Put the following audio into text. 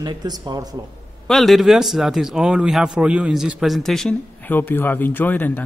Connects power flow. Well, dear viewers, that is all we have for you in this presentation. I hope you have enjoyed and